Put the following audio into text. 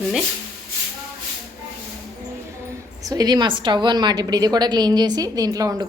So ఇది మా stove అనమాట. ఇప్పుడు ఇది కూడా క్లీన్ చేసి దీంట్లో వండుకో.